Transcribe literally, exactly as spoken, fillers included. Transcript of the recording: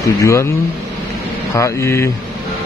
Tujuan H I.